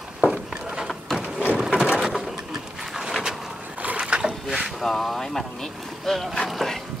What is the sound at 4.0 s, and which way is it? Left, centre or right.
Boat, centre.